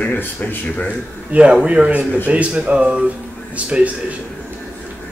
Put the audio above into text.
You're in a spaceship, right? Yeah, we are in the basement of the space station.